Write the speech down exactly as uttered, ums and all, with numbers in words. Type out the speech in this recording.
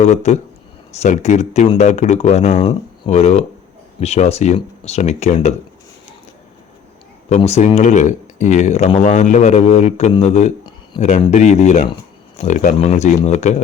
ലോകത്ത് സൽകീർത്തി ഉണ്ടാക്കിയെടുക്കുവാനാണ് ഓരോ വിശ്വാസിയും ശ്രമിക്കേണ്ടത്. ഇപ്പോൾ മുസ്ലിങ്ങളിൽ ഈ റമദാനിലെ വരവേൽക്കുന്നത് രണ്ട് രീതിയിലാണ്. അവർ കർമ്മങ്ങൾ ചെയ്യുന്നതൊക്കെ.